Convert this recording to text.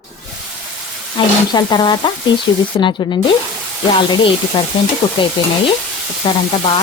5 నిమిషాల తర్వాత తీసి చూపిస్తున్నా చూడండి. ఇవి ఆల్రెడీ 80% కుక్ అయిపోయినాయి. ఒకసారి అంతా బాగా.